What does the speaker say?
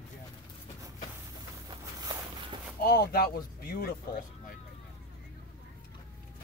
Oh, that was beautiful.